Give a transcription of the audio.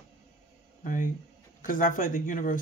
Right? Because I feel like the universe